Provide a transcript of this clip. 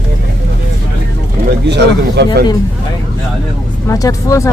ما تجيش عليك المخالفة. Liatin. Macet full.